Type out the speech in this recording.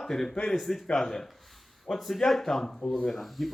Тири-пири, сидить, каже, от сидять там половина, дві.